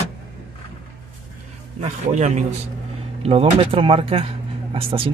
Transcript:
Una joya, amigos. El odómetro marca hasta